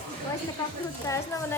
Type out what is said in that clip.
Ось така крутезна, вона.